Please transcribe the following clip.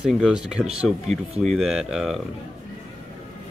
Thing goes together so beautifully that.